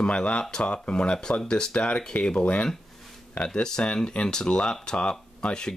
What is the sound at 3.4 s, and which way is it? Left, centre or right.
Speech, centre.